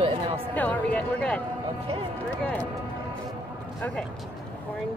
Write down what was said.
No, are we good? We're good. Okay. We're good. Okay. Pouring.